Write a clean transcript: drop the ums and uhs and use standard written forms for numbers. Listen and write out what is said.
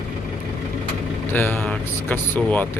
Так, скасувати.